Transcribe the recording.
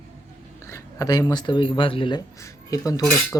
आता हे मस्तपैकी भाजलेलं आहे. हे पण थोडं.